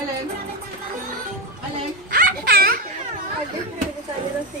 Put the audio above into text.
Alin? Alin?